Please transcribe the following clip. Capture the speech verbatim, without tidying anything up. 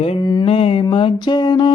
ಎಣ್ಣೆ ಮಜ್ಜನ.